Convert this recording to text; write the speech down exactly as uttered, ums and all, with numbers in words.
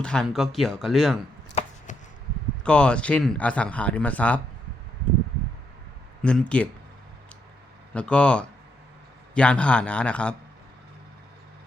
ทันก็เกี่ยวกับเรื่อง ก็เช่นอสังหาริมทรัพย์ เงินเก็บ แล้วก็ ยานพาหนะนะครับ